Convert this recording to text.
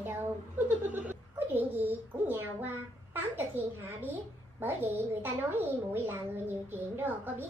Đâu. Có chuyện gì cũng nhào qua tám cho thiên hạ biết. Bởi vậy người ta nói muội là người nhiều chuyện đó, có biết.